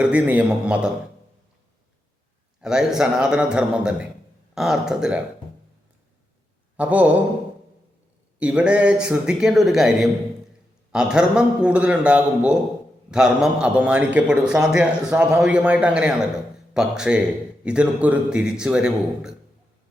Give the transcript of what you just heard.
പ്രകൃതി നിയമം, മതം, അതായത് സനാതനധർമ്മം തന്നെ ആ അർത്ഥത്തിലാണ്. അപ്പോൾ ഇവിടെ ശ്രദ്ധിക്കേണ്ട ഒരു കാര്യം, അധർമ്മം കൂടുതലുണ്ടാകുമ്പോൾ ധർമ്മം അപമാനിക്കപ്പെടും, സ്വാഭാവികമായിട്ട് അങ്ങനെയാണല്ലോ. പക്ഷേ ഇതിനൊക്കെ ഒരു തിരിച്ചു വരവുമുണ്ട്.